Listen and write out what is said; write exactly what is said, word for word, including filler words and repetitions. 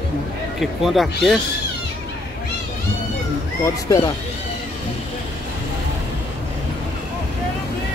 Porque quando aquece, pode esperar.